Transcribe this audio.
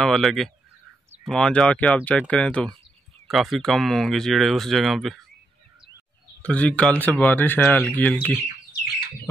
वाला के वहाँ जाके आप चेक करें तो काफ़ी कम होंगे चीड़े उस जगह पे। तो जी कल से बारिश है हल्की हल्की।